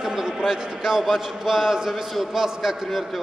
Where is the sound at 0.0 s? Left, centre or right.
Centre.